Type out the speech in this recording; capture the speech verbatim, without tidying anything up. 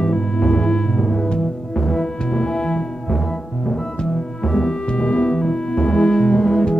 (no speech)